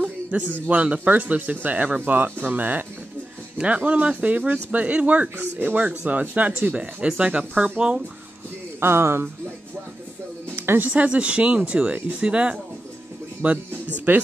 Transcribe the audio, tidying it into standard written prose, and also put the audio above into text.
This is one of the first lipsticks I ever bought from MAC. Not one of my favorites, but it works. It works, so it's not too bad. It's like a purple, and it just has a sheen to it. You see that? But it's basically